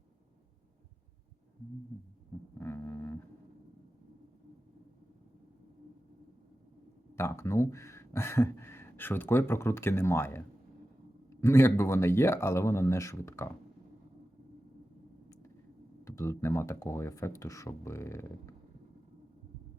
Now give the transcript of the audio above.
Так, ну, швидкої прокрутки немає. Ну, якби вона є, але вона не швидка. Тобто тут нема такого ефекту, щоб.